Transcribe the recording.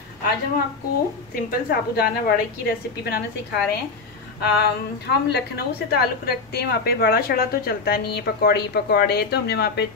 आज हम आपको सिंपल साबूदाना वड़े की रेसिपी बनाना सिखा रहे हैं। हम लखनऊ से ताल्लुक़ रखते हैं, वहाँ पे बड़ा शड़ा तो चलता नहीं है, पकौड़ी पकौड़े, तो हमने वहाँ पे।